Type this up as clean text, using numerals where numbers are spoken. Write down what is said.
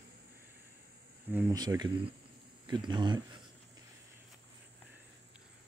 And then we'll say good night.